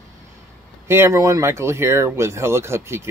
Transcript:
Hey everyone, Michael here with Hello Cupcake.